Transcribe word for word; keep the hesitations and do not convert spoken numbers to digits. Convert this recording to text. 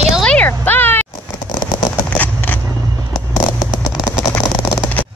See you later. Bye!